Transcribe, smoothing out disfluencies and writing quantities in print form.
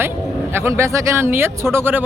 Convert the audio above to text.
এখন বেচা কেনা নিয়ে ছোট করে।